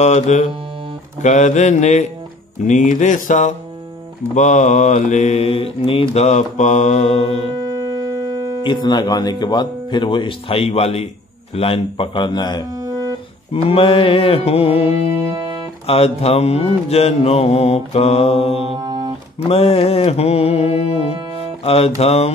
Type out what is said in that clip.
करने नीरे सा बाले निधा पा। इतना गाने के बाद फिर वो स्थायी वाली लाइन पकड़ना है। मैं हूँ अधम जनों का, मैं हूँ अधम।